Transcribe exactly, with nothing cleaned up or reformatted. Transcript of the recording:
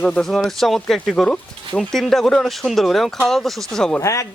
দর্শক, অনেক চমৎকার একটি গরু এবং তিনটা গরু অনেক সুন্দর গরু এবং খাওয়া দাওয়া তো সুস্থ সবল। হ্যাঁ।